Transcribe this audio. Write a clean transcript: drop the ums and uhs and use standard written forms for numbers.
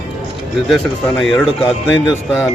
ನಿರ್ದೇಶಕ ಸ್ಥಾನ 2 15 ಸ್ಥಾನ.